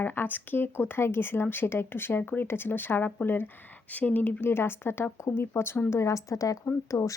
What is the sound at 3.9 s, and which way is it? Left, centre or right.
Speech, left.